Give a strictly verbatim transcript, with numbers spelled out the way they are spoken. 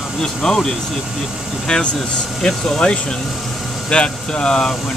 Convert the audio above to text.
Of this boat is it, it, it has this insulation that uh, when